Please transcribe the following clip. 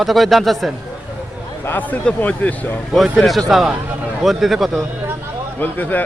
কত করে দাম চাচ্ছেন? চাচ্ছি তো 3500। 3500 চাওয়া। বলতেছে কত? বলতেছে।